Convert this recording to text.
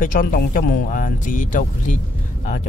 Peb tsob ntoo coj mus ntxiv rau kuv li cov